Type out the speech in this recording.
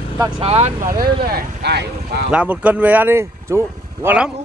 Đặc sản mà đây này. Làm một cân về ăn đi chú, ngon lắm.